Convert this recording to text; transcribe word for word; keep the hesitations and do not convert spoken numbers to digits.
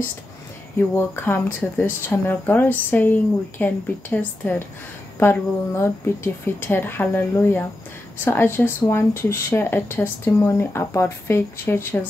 You will come to this channel. God is saying we can be tested, but will not be defeated. Hallelujah. So I just want to share a testimony about fake churches.